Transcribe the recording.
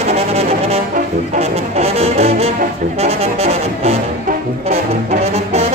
(no speech)